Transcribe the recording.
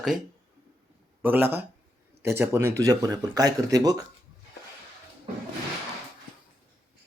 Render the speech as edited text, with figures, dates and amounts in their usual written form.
काय बघला का? त्याच्या पण आहे, तुझ्या पण आहे, पण काय करते बघ.